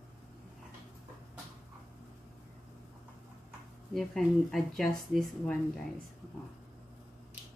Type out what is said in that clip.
You can adjust this one, guys. Oh.